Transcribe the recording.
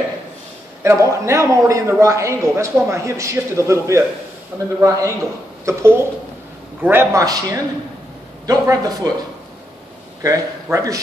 And now I'm already in the right angle. That's why my hip shifted a little bit. I'm in the right angle. To pull, grab my shin. Don't grab the foot. Okay? Grab your